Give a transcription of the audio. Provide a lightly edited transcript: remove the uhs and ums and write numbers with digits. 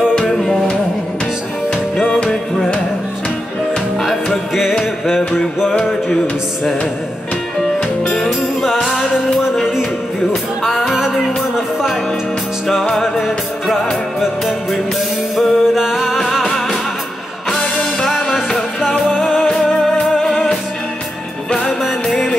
Remorse, no regret. I forgive every word you said. I didn't wanna leave you, I didn't wanna fight. Started to cry, but then remembered I can buy myself flowers, write my name.